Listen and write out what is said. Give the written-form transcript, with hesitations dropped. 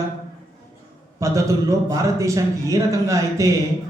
పద్ధతుల్లో భారతదేశానికి ఏ రకంగా అయితే.